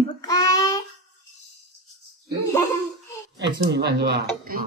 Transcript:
爱吃米饭是吧？